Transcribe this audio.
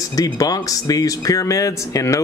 Debunks these pyramids in no